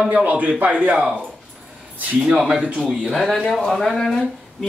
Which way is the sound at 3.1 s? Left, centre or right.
Centre.